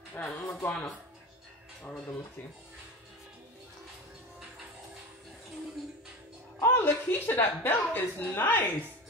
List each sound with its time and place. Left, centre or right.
0.2 s speech: centre
0.5 s speech: left
1.8 s speech: centre
6.6 s a woman's voice: left